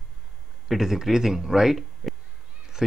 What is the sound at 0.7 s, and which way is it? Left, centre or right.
Speech, centre.